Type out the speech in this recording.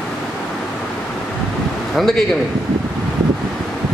Sandakei kami.